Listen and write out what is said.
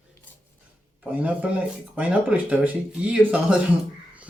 Pineapple ഇഷ്ടമാണ്, പക്ഷേ ഈ ഒരു സാധനം.